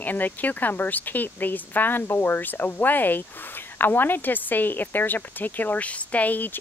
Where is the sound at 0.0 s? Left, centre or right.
Left.